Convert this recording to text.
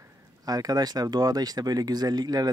Arkadaşlar doğada işte böyle güzelliklerle.